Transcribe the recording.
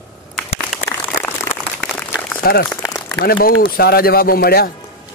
સરસ, મને બહુ સારા જવાબો મળ્યા.